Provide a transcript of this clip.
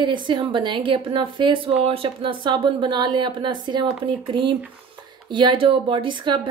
इससे हम बनाएंगे अपना फेस वॉश, अपना साबुन बना लें, अपना सीरम, अपनी क्रीम या जो बॉडी स्क्रब।